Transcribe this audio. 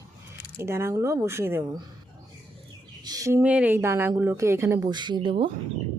এই দানাগুলো বসিয়ে দেব। শিমের এই দানাগুলোকে এখানে বসিয়ে দেব।